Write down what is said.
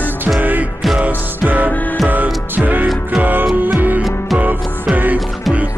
Take a step and take a leap of faith with.